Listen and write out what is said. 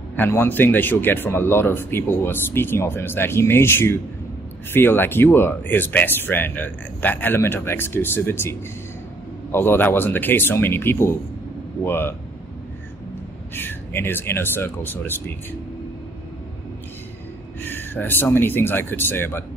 And one thing that you'll get from a lot of people who are speaking of him is that he made you feel like you were his best friend, that element of exclusivity. Although that wasn't the case, so many people were in his inner circle, so to speak. There's so many things I could say, but